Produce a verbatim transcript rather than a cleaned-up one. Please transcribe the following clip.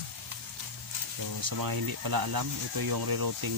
So sa mga hindi pala alam, ito yung rerouting.